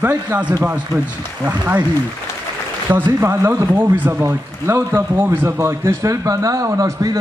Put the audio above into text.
Weltklasse fast, Mensch. Ja, hei. Da sieht man halt lauter Profis am Werk. Lauter Profis am Werk. Das stellt man nah und dann spielen.